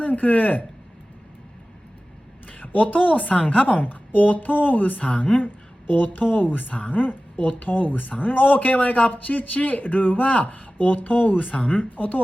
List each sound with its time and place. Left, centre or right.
0.0 s speech: left
2.5 s a woman's voice: left
3.8 s a woman's voice: left
5.0 s a woman's voice: left
5.9 s a woman's voice: left